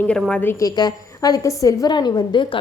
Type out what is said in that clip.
அப்படிங்கிற மாதிரி கேட்க, அதுக்கு செல்வராணி வந்து